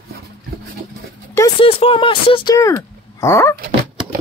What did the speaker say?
This is for my sister. Huh?